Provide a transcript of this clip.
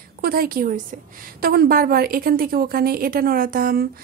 কোথায় কি হয়েছে। তখন বারবার এখান থেকে ওখানে এটা নড়াতাম।